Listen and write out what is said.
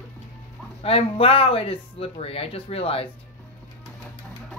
And wow, it is slippery. I just realized.